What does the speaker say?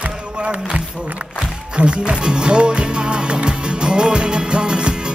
Gotta worry for, 'cause he left a hole in my heart, hole in a promise.